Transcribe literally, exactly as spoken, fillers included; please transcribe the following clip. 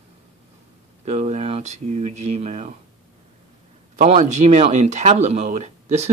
Go down to Gmail. If I want Gmail in tablet mode, this